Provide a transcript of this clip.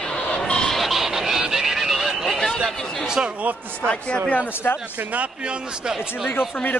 Sir, off the steps. I can't be on the steps. You cannot be on the steps. It's illegal for me to